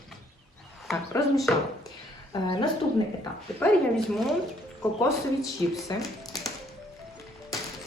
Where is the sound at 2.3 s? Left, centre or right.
Centre.